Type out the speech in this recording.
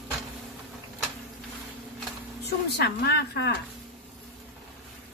ชุ่มฉ่ำมากค่ะ